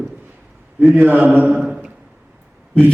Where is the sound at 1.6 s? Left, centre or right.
Centre.